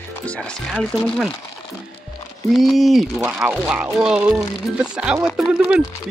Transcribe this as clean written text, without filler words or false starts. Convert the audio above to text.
Besar sekali teman-teman. Wih, wow, wow, wow, ini pesawat teman-teman.